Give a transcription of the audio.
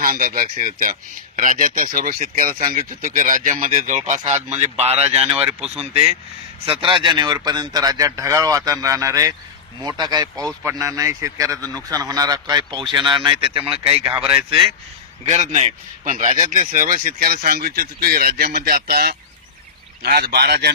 अंदाज लक्षात घ्यायचा. राज्यातल्या सर्व शेतकऱ्यांना सांगू इच्छितो की राज्यामध्ये जवळपास आज म्हणजे 12 जानेवारीपासून ते 17 जानेवारीपर्यंत राज्यात ढगाळ वातावरण राहणार आहे. मोठा काही पाऊस पडणार नाही, शेतकऱ्याचं नुकसान होणारा काही पाऊस येणार नाही, त्याच्यामुळे काही घाबरायचे गरज नाही. पण राज्यातल्या सर्व शेतकऱ्यांना सांगू इच्छितो की राज्यामध्ये आता आज 12 जानेवारी.